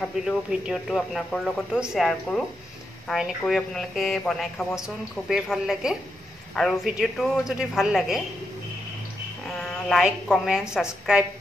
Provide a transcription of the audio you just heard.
ভাবিলোঁ ভিডিঅ'টো আপোনালোকৰ লগতো শ্বেয়াৰ কৰোঁ। এনেকৈ আপোনালোকে বনাই খাবচোন, খুবেই ভাল লাগে। আৰু ভিডিঅ'টো যদি ভাল লাগে, like, comment, subscribe.